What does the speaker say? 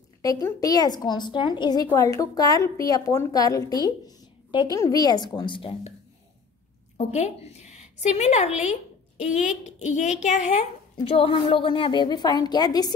taking T as constant is equal to curl P upon curl T taking V as constant. Okay, similarly ये क्या है जो हम लोगों ने अभी अभी फाइंड किया, दिस.